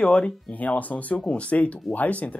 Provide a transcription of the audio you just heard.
Priori, em relação ao seu conceito, o raio central